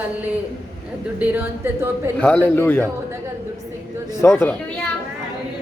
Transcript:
ಅಲ್ಲಿ ದುಡ್ಡಿರುವಂತೆ pen Hallelujah. ಹೋದಾಗ ಅಲ್ಲಿ ದುಡ್ಡು ಸಿಕ್ತು. ಸ್ತೋತ್ರ.